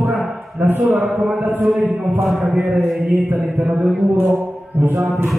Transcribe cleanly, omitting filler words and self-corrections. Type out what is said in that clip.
La sola raccomandazione è di non far cadere niente all'interno del muro, usate.